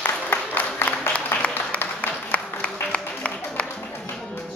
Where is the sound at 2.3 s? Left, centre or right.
Left.